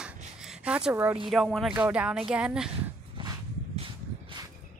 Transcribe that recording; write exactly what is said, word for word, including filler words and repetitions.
That's a road you don't want to go down again.